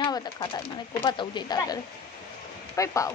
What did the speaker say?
ညဘက်တစ်ခါတိုက်မှာလေကိုပတ်၃ချိန်တိုက်တယ်လေပိတ်ပါ။